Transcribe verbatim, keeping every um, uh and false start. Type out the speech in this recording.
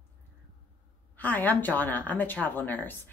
Hi, I'm Jonna. I'm a travel nurse.